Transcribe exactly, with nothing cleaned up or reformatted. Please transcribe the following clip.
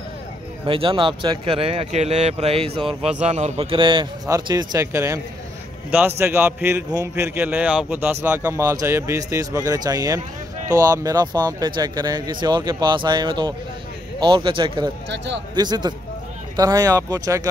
भाईजान आप चेक करें अकेले प्राइस और वज़न और बकरे हर चीज़ चेक करें। दस जगह फिर घूम फिर के ले, आपको दस लाख का माल चाहिए, बीस तीस बकरे चाहिए तो आप मेरा फार्म पे चेक करें, किसी और के पास आए हुए तो और का चेक करें। इसी तरह ही आपको चेक।